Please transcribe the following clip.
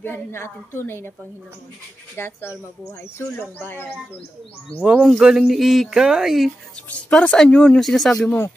Na ating tunay na Panginoon. That's all, mabuhay. Sulong bayan, sulong. Wow, ang galing ni Ikay. Para saan yun yung sinasabi mo?